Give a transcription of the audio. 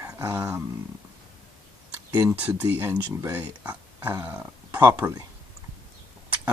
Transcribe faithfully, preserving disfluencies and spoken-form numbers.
um, into the engine bay uh, properly.